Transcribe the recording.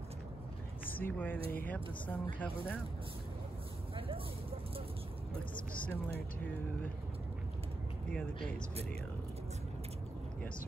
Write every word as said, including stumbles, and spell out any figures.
See where they have the sun covered up. Looks similar to the other day's video yesterday.